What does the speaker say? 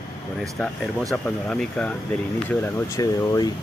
Con esta hermosa panorámica del inicio de la noche de hoy.